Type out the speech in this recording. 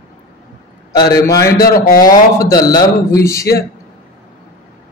A reminder of the love we share.